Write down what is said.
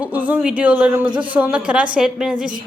Bu uzun videolarımızı sonuna kadar seyretmenizi istiyorum.